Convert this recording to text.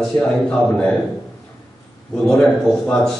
Ասի այն tab-ն է, որ նորէն փոխուած։